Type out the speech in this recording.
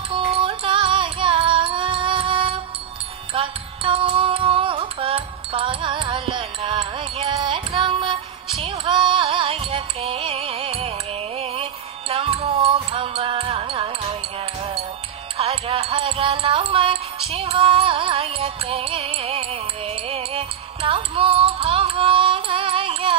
पूर्णाय भक्तोपपालनाय नमः शिवाय ते नमो भवाय हर हर नमः शिवाय ते नमो भवाय।